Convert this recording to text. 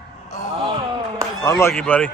Oh. Unlucky, buddy.